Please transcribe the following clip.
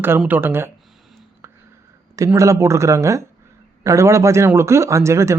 கரும்பு தோட்டங்க. தென்மடலாக போட்டிருக்கிறாங்க. நடுவால் பார்த்தீங்கன்னா உங்களுக்கு 5 ஏக்கர்.